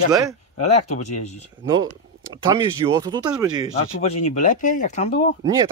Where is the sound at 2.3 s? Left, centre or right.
Centre.